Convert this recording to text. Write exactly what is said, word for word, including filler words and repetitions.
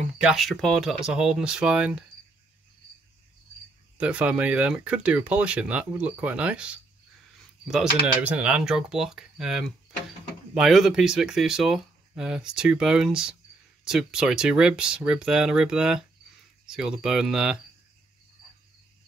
Gastropod, that was a Holderness find. Don't find many of them. It could do with polishing that, it would look quite nice. But that was in a, it was in an Androg block. Um, my other piece of ichthyosaur, uh, it's two bones, two sorry, two ribs, rib there and a rib there. See all the bone there.